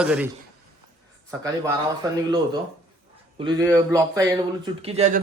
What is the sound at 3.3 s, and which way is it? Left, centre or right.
A man's voice, centre.